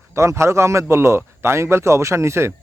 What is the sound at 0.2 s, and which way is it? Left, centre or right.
A man's voice, right.